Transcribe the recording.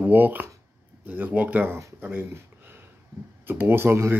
Walk and just walk down. I mean, the Bulls are going to